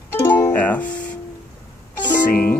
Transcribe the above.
F, C.